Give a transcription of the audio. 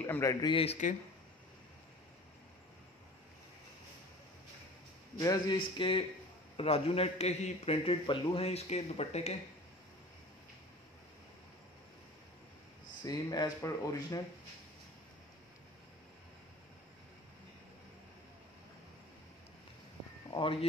Embroidery है इसके। वैसे ये इसके राजू नेट के ही प्रिंटेड पल्लू हैं इसके दुपट्टे के, same as per original. और ये।